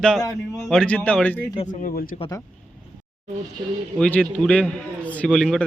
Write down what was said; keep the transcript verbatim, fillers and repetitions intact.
দা, অরিজিৎ দা, অরিজিৎ দার সঙ্গে বলছে কথা। ওই যে দূরে শিবলিঙ্গটা।